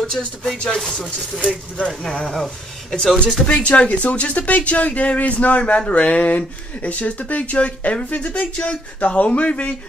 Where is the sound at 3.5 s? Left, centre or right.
Left.